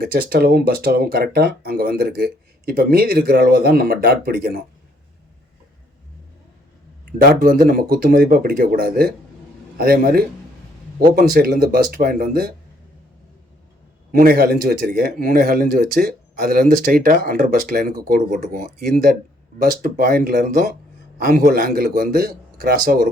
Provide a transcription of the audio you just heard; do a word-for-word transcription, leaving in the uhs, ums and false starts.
Chest அளவும் first அளவும் கரெக்டாக அங்கே வந்திருக்கு. இப்போ மீதி இருக்கிற அளவை தான் நம்ம டாட் பிடிக்கணும். டாட் வந்து நம்ம குத்து மதிப்பாக பிடிக்கக்கூடாது. அதே மாதிரி ஓப்பன் சைட்லேருந்து பஸ்ட் பாயிண்ட் வந்து மூணே கால் இன்ச்சு வச்சுருக்கேன். மூணே கால் இன்ச்சு வச்சு அதுலேருந்து ஸ்ட்ரைட்டாக அண்டர் பஸ்ட் லைனுக்கு கோடு போட்டுக்குவோம். இந்த பஸ்ட் பாயிண்ட்லேருந்தும் ஆம்ஹோல் ஆங்கிளுக்கு வந்து கிராஸாக ஒரு.